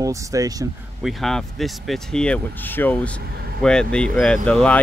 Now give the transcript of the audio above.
Station. We have this bit here which shows where the